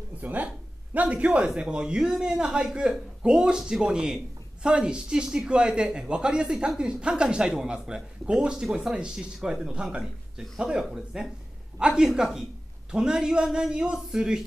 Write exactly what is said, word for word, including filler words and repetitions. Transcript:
ですよね。なんで今日はですね、この有名な俳句五七五にさらに七七加えて、え分かりやすい短歌に、短歌にしたいと思います。これ五七五にさらに七七加えての短歌に。じゃあ例えばこれですね。秋深き隣は何をする人。